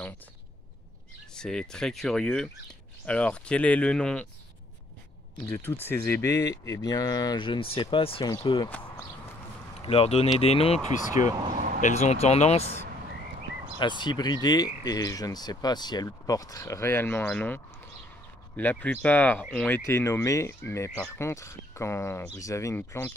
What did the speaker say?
C'est très curieux. Alors, quel est le nom de toutes ces hébés? Eh bien, je ne sais pas si on peut leur donner des noms, puisque elles ont tendance à s'hybrider et je ne sais pas si elles portent réellement un nom. La plupart ont été nommées, mais par contre, quand vous avez une plante